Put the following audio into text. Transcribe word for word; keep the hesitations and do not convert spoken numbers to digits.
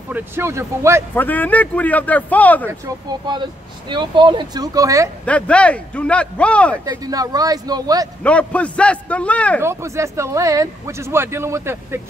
For the children, for what? For the iniquity of their fathers. That your forefathers still fall into. Go ahead. That they do not rise. That they do not rise, nor what? Nor possess the land. Nor possess the land, which is what? Dealing with the, the